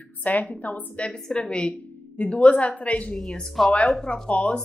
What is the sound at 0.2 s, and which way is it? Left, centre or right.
Speech, left.